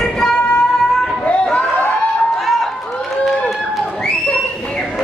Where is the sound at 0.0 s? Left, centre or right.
Centre.